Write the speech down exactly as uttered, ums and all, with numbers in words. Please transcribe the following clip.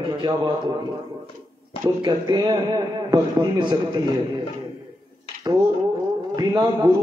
की क्या बात होगी। तो कहते हैं भक्ति में शक्ति है। तो बिना गुरु।